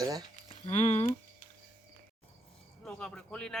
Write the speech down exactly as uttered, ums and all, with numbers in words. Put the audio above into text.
હમ લોક આપણે ખોલી.